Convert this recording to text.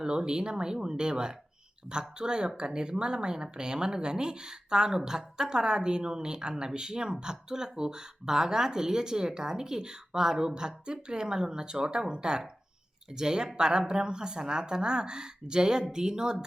లీనమై ఉండేవారు. భక్తుల యొక్క నిర్మలమైన ప్రేమను గని తాను భక్త పరాధీనుణ్ణి అన్న విషయం భక్తులకు బాగా తెలియచేయటానికి వారు భక్తి ప్రేమలున్న చోట ఉంటారు. జయ పరబ్రహ్మ సనాతన జయ.